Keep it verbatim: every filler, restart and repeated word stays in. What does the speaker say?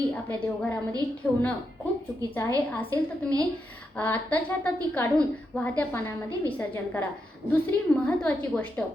आपल्या देवघरामध्ये ठेवणं खूप चुकीचं आहे. असेल तर तुम्ही आत्ताच्या आता ती काढून वाहत्या पाण्यामध्ये विसर्जन करा. दुसरी महत्त्वाची गोष्ट.